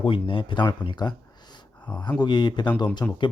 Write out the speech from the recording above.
있네. 배당을 보니까. 한국이 배당도 엄청 높게.